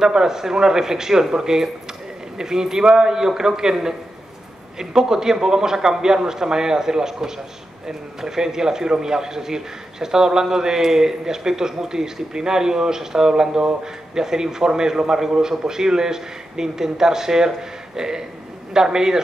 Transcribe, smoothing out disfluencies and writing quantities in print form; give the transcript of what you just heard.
Para hacer una reflexión, porque en definitiva yo creo que en poco tiempo vamos a cambiar nuestra manera de hacer las cosas en referencia a la fibromialgia. Es decir, se ha estado hablando de aspectos multidisciplinarios, se ha estado hablando de hacer informes lo más riguroso posibles, de intentar dar medidas.